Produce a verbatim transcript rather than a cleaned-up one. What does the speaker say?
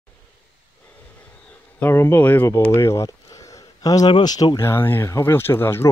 They're unbelievable, these lad. How's they got stuck down here? Obviously there's